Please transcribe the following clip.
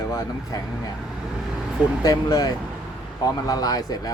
ว่าน้ำแข็งเนี่ย ฝุ่นเต็มเลย พอมันละลายเสร็จแล้ว